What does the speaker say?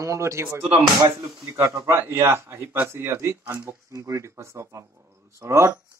বস্তু এটা মগাইছিলোঁ ফ্লিপকাৰ্টৰ পৰা, এয়া আহি পাইছে। আজি আনবক্সিং কৰি দেখুৱাইছোঁ আপোনালোকৰ ওচৰত।